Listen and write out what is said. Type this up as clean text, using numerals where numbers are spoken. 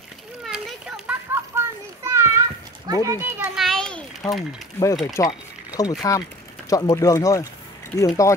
Nhưng mà đi chỗ bắt cóc con thì sao? Con Bố đi. Đi đường này. Không, bây giờ phải chọn, không được tham. Chọn một đường thôi. Đi đường to.